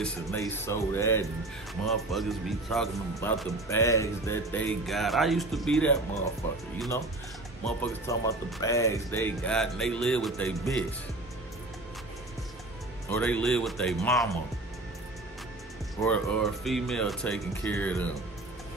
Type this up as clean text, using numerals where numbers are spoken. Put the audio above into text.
And they so that, and motherfuckers be talking about the bags that they got. I used to be that motherfucker, you know? Motherfuckers talking about the bags they got, and they live with their bitch. Or they live with their mama. Or a female taking care of them.